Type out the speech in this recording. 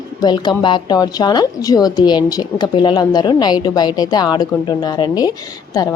Welcome back to our channel Jyothi NG. ఇంకా పిల్లలందరూ night బయట అయితే ఆడుకుంటున్నారండి. తర్వాత.